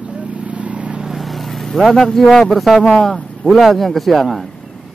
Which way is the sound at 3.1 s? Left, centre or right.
Left.